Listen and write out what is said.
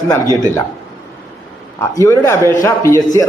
നൽകിയിട്ടില്ല. ഇവരുടെ അപേക്ഷ PSC.